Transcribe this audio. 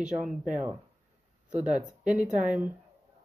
Bell so that anytime.